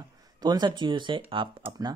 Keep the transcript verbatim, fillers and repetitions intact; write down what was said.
तो उन सब चीज़ों से आप अपना।